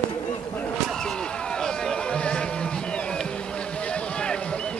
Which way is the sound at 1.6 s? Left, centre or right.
Centre.